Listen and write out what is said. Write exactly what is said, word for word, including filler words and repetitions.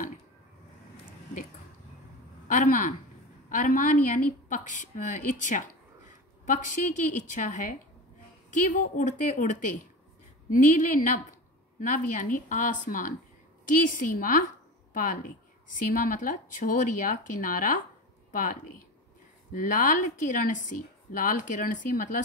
देखो, अरमान, अरमान यानी पक्ष, इच्छा। पक्षी की इच्छा है कि वो उड़ते उड़ते नीले नभ, नभ यानी आसमान की सीमा पाले। सीमा मतलब छोर या किनारा पाले। लाल किरण सी, लाल किरण सी मतलब।